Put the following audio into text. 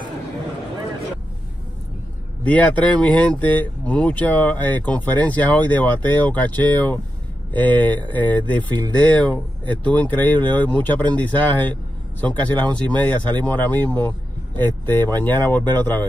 Día 3, mi gente, muchas conferencias hoy de bateo, cacheo, de fildeo. Estuvo increíble hoy, mucho aprendizaje. Son casi las 11:30, salimos ahora mismo. Mañana volver otra vez.